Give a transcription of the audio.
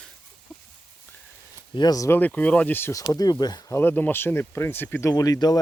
Я з великою радістю сходив би, але до машини, в принципі, доволі далеко.